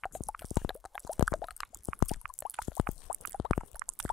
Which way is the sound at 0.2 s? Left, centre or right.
Left.